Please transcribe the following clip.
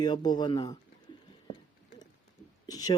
Або вона. Що